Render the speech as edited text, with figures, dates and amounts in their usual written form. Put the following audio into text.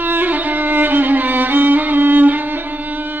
(no speech)